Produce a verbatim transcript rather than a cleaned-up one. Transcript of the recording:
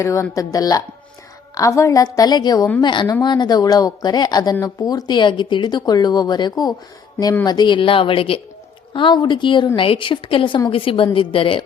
ಇರುವಂಥದ್ದಲ್ಲ. ಅವಳ ತಲೆಗೆ ಒಮ್ಮೆ ಅನುಮಾನದ ಹುಳ ಹೊಕ್ಕರೆ ಅದನ್ನು ಪೂರ್ತಿಯಾಗಿ ತಿಳಿದುಕೊಳ್ಳುವವರೆಗೂ ನೆಮ್ಮದಿ ಇಲ್ಲ ಅವಳಿಗೆ. ಆ ಹುಡುಗಿಯರು ನೈಟ್ ಶಿಫ್ಟ್ ಕೆಲಸ ಮುಗಿಸಿ ಬಂದಿದ್ದರೆ.